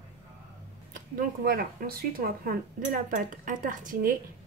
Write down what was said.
Donc voilà, ensuite on va prendre de la pâte à tartiner.